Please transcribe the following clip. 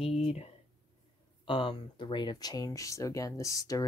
Need the rate of change. So again, this